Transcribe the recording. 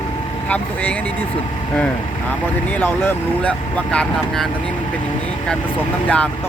ทำตัวเองให้ดีที่สุด เออ พอทีนี้เราเริ่มรู้แล้วว่าการทำงานตรงนี้มันเป็นอย่างนี้ การผสมน้ำยามันต้อง